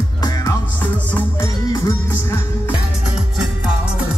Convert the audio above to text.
En als de zon even schijnt, jij bent alles.